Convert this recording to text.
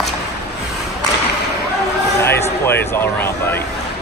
Nice plays all around, buddy.